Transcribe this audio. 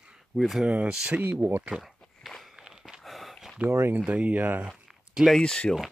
with seawater during the glacial.